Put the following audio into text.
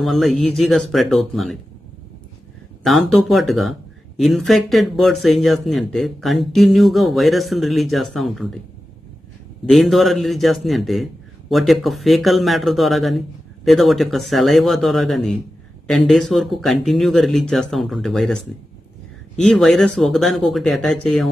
వల్ల ఈజీగా స్ప్రెడ్ అవుతుంది అనేది. దాంతోపాటుగా ఇన్ఫెక్టెడ్ బర్డ్స్ ఏం చేస్తుంది అంటే కంటిన్యూగా వైరస్ని రిలీజ్ చేస్తూ ఉంటుంటాయి. దేని ద్వారా రిలీజ్ చేస్తుంది అంటే వాటి యొక్క ఫేకల్ మ్యాటర్ ద్వారా కానీ లేదా వాటి యొక్క సెలైవా ద్వారా కానీ 10 డేస్ వరకు కంటిన్యూగా రిలీజ్ చేస్తూ ఉంటుంటాయి వైరస్ని. ఈ వైరస్ ఒకదానికొకటి అటాచ్ అయ్యే.